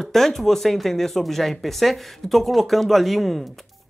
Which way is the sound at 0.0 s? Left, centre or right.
Centre.